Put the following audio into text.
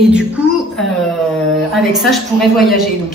Et du coup, avec ça, je pourrais voyager. Donc